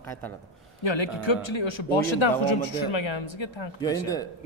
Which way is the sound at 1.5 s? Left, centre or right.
Left.